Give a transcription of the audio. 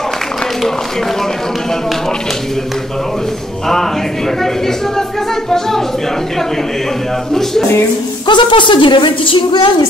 Chi vuole come l'altra volta dire due parole può. Ah, ecco. Хотите что-то сказать, пожалуйста. Anche quelle le altre. Cosa posso dire? 25 anni.